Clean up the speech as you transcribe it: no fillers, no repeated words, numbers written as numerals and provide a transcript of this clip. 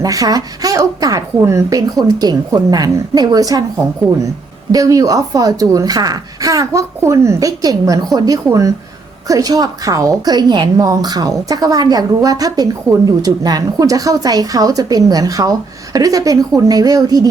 นะคะ ให้โอกาสคุณเป็นคนเก่งคนนั้นในเวอร์ชั่นของคุณ The Wheel of Fortune ค่ะ หากว่าคุณได้เก่งเหมือนคนที่คุณเคยชอบเขา เคยแหงนมองเขา จักรวาลอยากรู้ว่าถ้าเป็นคุณอยู่จุดนั้น คุณจะเข้าใจเขาจะเป็นเหมือนเขา หรือจะเป็นคุณในเวลที่ดี